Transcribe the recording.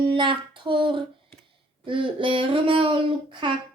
Romeo Lukaku.